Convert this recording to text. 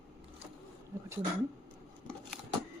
ఒకటి చూడండి.